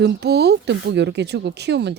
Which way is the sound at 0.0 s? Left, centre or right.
Right.